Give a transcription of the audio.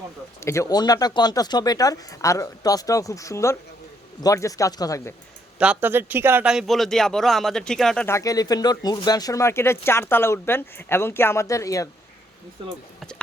এই যে ওড়নাটা কন্ট্রাস্ট হবে এটার, আর টসটাও খুব সুন্দর গর্জেস কাজ করা থাকবে। তো আপনাদের ঠিকানাটা আমি বলে দিই আবারও, আমাদের ঠিকানাটা ঢাকা এলিফেন্ট রোড, নূর ম্যানশন মার্কেটের চারতলা উঠবেন, এবং কি আমাদের আচ্ছা।